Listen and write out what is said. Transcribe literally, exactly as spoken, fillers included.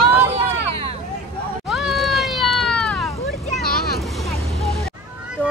तो.